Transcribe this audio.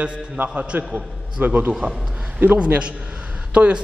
Jest na haczyku złego ducha. I również to jest